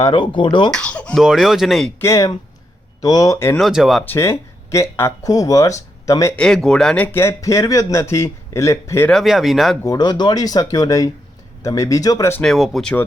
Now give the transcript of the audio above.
મારો ઘોડો દોડ્યો જ નહીં, કેમ? તો એનો જવાબ છે કે આખું વર્ષ તમે એ ઘોડાને ક્યાંય ફેરવ્યો જ નથી, એટલે ફેરવ્યા વિના ઘોડો દોડી શક્યો નહીં. તમે બીજો પ્રશ્ન એવો પૂછ્યો.